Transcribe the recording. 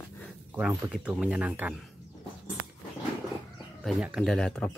Kurang begitu menyenangkan. Banyak kendala.